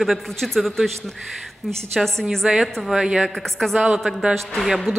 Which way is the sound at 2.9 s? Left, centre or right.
Centre.